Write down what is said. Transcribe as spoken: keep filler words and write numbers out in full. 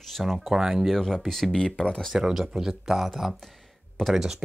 Sono ancora indietro sulla P C B, però la tastiera l'ho già progettata, potrei già